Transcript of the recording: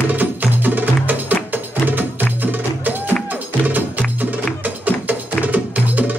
(no speech)